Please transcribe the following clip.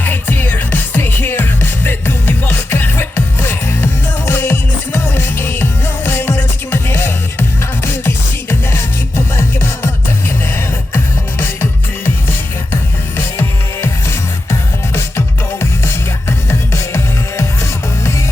Hey dear, stay here. 내 눈이 멀어가. 왜? No way, losing my way. No way, 멀어지기만 해. 아프기 싫어. 나 깊어만 가면 어떡하나. 아무 말도 들리지가 않는데 아무것도 보이지가 않는데.